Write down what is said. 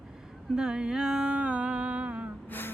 দয়া।